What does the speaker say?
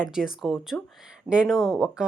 Add చేసుకోవచ్చు. నేను ఒక